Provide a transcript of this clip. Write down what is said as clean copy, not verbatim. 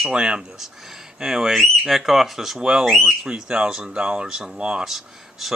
Slammed us. Anyway, that cost us well over $3,000 in loss. So.